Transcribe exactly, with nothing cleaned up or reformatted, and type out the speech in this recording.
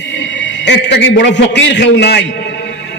একটা কি বড় ফকির কেউ নাই।